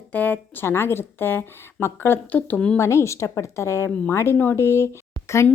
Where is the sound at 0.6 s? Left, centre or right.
Left.